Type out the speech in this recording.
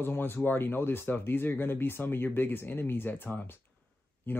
Ones who already know this stuff, these are going to be some of your biggest enemies at times.